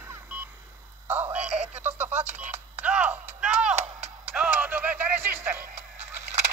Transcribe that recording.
Oh, è piuttosto facile. No, no! No, dovete resistere!